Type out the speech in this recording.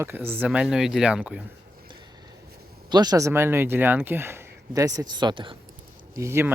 З земельною ділянкою. Площа земельної ділянки 10 сотих. Її